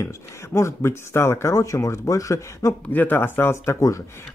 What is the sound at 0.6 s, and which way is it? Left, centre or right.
Speech, left.